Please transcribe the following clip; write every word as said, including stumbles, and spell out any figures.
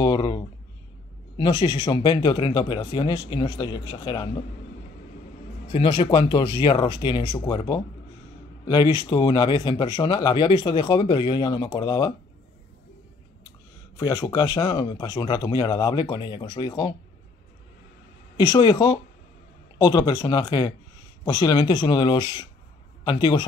No sé si son veinte o treinta operaciones, y no estoy exagerando. No sé cuántos hierros tiene en su cuerpo. La he visto una vez en persona, la había visto de joven, pero yo ya no me acordaba. Fui a su casa, me pasé un rato muy agradable con ella y con su hijo. Y su hijo, otro personaje, posiblemente es uno de los antiguos